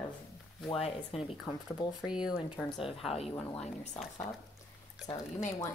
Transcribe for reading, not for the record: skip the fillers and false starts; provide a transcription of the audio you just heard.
Of what is going to be comfortable for you in terms of how you want to line yourself up. So you may want